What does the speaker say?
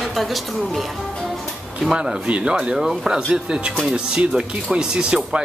À gastronomia. Que maravilha! Olha, é um prazer ter te conhecido aqui, conheci seu pai.